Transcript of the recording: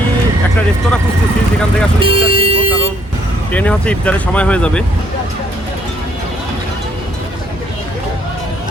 একটা রেস্তোরাঁ খুঁজতেছি যেখান থেকে আসলে ইফতার কিনবো, কারণ ট্রেনে হচ্ছে ইফতারের সময় হয়ে যাবে।